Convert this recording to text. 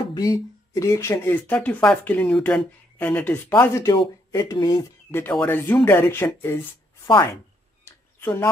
B reaction is 35 kilonewton and it is positive, it means that our assumed direction is fine. So now